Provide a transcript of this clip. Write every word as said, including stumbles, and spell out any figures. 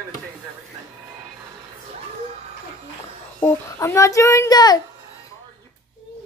Gonna change everything. Oh, I'm not doing that.